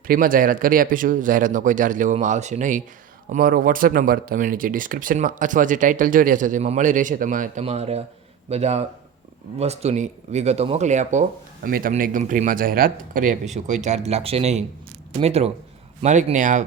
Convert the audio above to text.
ફ્રીમાં જાહેરાત કરી આપીશું. જાહેરાતનો કોઈ ચાર્જ લેવામાં આવશે નહીં. અમારો વોટ્સએપ નંબર તમે નીચે ડિસ્ક્રિપ્શનમાં અથવા જે ટાઇટલ જોઈ રહ્યા છો તેમાં મળી રહેશે. તમે તમારા બધા વસ્તુની વિગતો મોકલી આપો, અમે તમને એકદમ ફ્રીમાં જાહેરાત કરી આપીશું, કોઈ ચાર્જ લાગશે નહીં. મિત્રો, માલિકને આ.